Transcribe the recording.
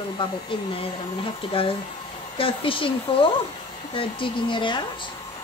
Little bubble in there that I'm going to have to go fishing for, go digging it out.